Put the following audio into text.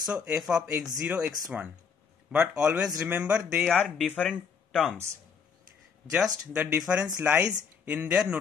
F of x0 x1. But always remember they are different terms. Just the difference lies in their